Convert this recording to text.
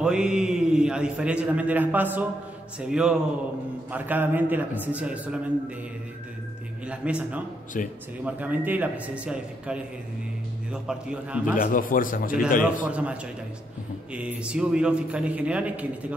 Hoy, a diferencia también de las PASO, se vio marcadamente la presencia de solamente en las mesas, ¿no? Sí. Se vio marcadamente la presencia de fiscales de dos partidos nada más. De las dos fuerzas mayoritarias. De las dos fuerzas mayoritarias. Sí hubieron fiscales generales que en este caso